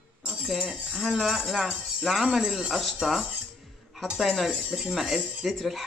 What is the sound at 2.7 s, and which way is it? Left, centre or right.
Speech, centre.